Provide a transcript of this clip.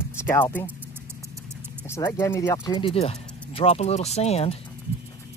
Scalping. And so that gave me the opportunity to drop a little sand.